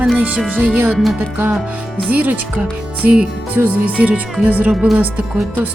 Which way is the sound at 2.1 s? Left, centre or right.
Right.